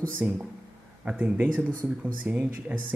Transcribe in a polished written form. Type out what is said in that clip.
5. A tendência do subconsciente é